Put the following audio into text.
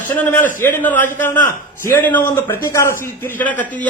ದರ್ಶನನ ಮೇಲೆ ಸೇಡಿನ ರಾಜಕಾರಣ, ಸೇಡಿನ ಒಂದು ಪ್ರತೀಕಾರ ತೀರಿಸಕತ್ತಿದೆಯಾ?